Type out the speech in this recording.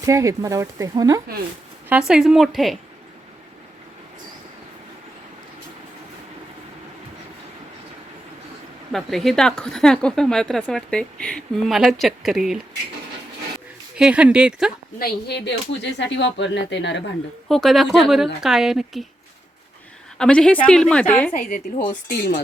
आहेत मला वाटतंय, हो ना? हा साईज मोठे आहे. बापरे, हे दाखवता दाखवता मला तर असं वाटतंय मला चक्कर येईल. हे हंडी आहेत का? नाही, हे देवपूजेसाठी वापरण्यात येणारं भांड. हो का? दाखवा बरं. पूजा गंगा. काय आहे नक्की? म्हणजे हे स्टीलमध्ये? साईज येतील, हो, स्टील.